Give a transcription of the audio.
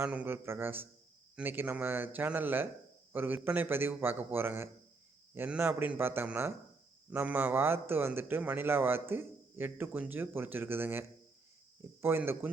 நான் உங்கள் பிரகாஷ். இன்றைக்கி நம்ம சேனலில் ஒரு விற்பனை பதிவு பார்க்க போகிறோங்க. என்ன அப்படின்னு பார்த்தோம்னா, நம்ம வாத்து வந்துட்டு மணிலா வாத்து 8 குஞ்சு பொரிச்சிருக்குதுங்க. இப்போது இந்த குஞ்சு.